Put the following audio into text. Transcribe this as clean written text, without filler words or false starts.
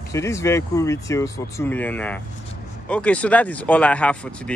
So this vehicle retails for 2 million naira. Okay, so that is all I have for today.